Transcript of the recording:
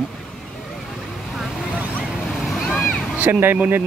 Sunday morning.